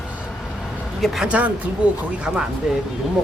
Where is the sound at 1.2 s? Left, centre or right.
Right.